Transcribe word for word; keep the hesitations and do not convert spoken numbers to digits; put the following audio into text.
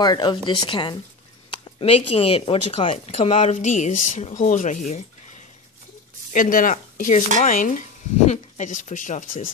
Part of this can, making it, what you call it, come out of these holes right here. And then uh, here's mine. I just pushed it off to the